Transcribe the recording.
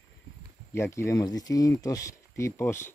Y aquí vemos distintos tipos.